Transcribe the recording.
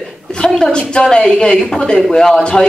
선거 직전에 이게 유포되고요. 저희.